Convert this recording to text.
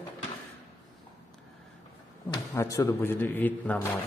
Отсюда будет вид на море.